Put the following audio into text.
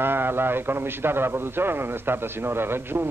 Ma la economicità della produzione non è stata sinora raggiunta.